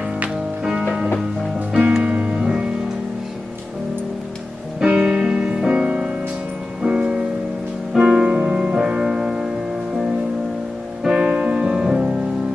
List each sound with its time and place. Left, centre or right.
1.7 s music: centre
4.8 s music: centre
11.1 s music: right